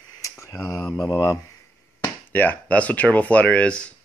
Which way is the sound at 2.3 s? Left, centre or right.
Left.